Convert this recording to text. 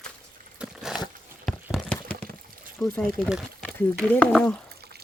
ผู้ใส่ก็จะถืออยู่ได้แล้วเนาะ